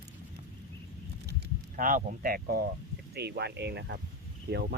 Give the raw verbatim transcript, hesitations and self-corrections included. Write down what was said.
ข้าวผมแตกกอ สิบสี่ วันเองนะครับ เขียวมาก